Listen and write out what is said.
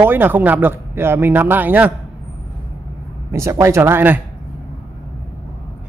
Lỗi là không nạp được, mình nạp lại nhá. Mình sẽ quay trở lại này.